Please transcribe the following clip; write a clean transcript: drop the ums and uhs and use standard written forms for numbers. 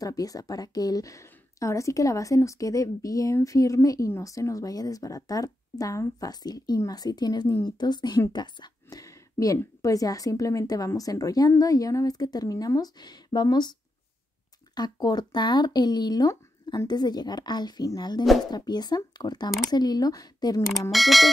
pieza para que ahora sí que la base nos quede bien firme y no se nos vaya a desbaratar tan fácil, y más si tienes niñitos en casa. Bien, pues ya simplemente vamos enrollando y ya una vez que terminamos vamos a cortar el hilo. Antes de llegar al final de nuestra pieza, cortamos el hilo, terminamos de